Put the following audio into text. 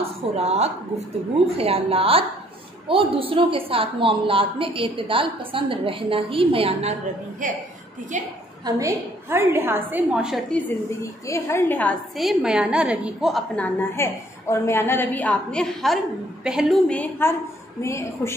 खुराक, गुफ्तगू, ख़यालात और दूसरों के साथ मामलात में एतदाल पसंद रहना ही मियाना रवी है। ठीक है, हमें हर लिहाज से मुआशरती ज़िंदगी के हर लिहाज से मियाना रवी को अपनाना है और मियाना रवी आपने हर पहलू में, हर में खुशी।